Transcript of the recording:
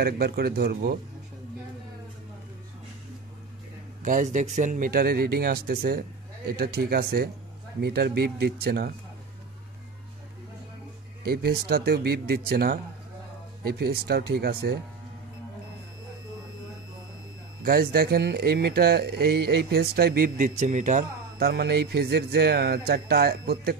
আরেকবার করে ধরবো। গাইজ দেখছেন মিটারে রিডিং আসতেছে, এটা ঠিক আছে, মিটার বিপ দিচ্ছে না। এই ফেজটাতেও বিপ দিচ্ছে না, এই ফেজটাও ঠিক আছে। গাইজ দেখেন এই মিটার এই ফেজটাই বিপ দিচ্ছে মিটার, তার মানে এই ফেজের যে চারটা প্রত্যেক।